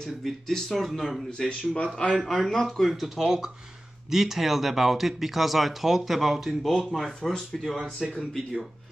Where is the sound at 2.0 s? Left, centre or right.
Left.